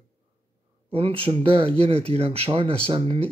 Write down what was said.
Onun üçün də yenə deyirəm, Şahin Həsənlini.